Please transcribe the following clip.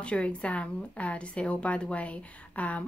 After your exam, to say, oh, by the way,